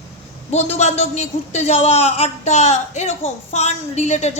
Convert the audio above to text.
বন্ধু বান্ধব নিয়ে ঘুরতে যাওয়া, আড্ডা, এরকম ফান রিলেটেড।